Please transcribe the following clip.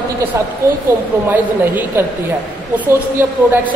के साथ कोई कॉम्प्रोमाइज नहीं करती है। वो सोचती है प्रोडक्शन।